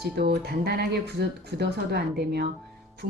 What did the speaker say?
도 단단하게 굳어서도 안 되며.